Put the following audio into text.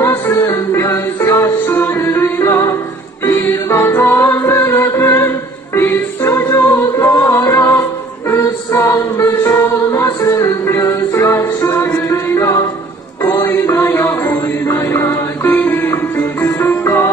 Olmasın gözyaşlarıyla. Bir vatan bırakın biz çocuklara, ıslanmış olmasın gözyaşlarıyla. Oynaya oynaya gelin çocuklar.